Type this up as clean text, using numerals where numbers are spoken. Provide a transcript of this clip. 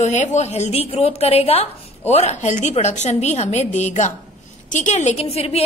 है वो healthy growth करेगा और हेल्दी प्रोडक्शन भी हमें देगा, ठीक है। लेकिन फिर भी।